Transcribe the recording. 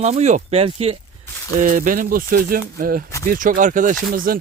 Anlamı yok. Belki benim bu sözüm birçok arkadaşımızın